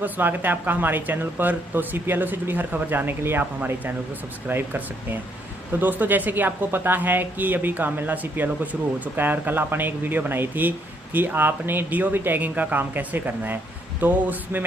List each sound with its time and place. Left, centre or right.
0.0 s speech: right